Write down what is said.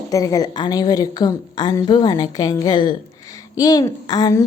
பக்தர்கள் அனைவருக்கும் அன்பு வணக்கங்கள். என் அன்பு.